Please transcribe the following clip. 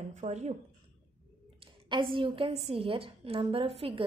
For you. As you can see here, number of figures.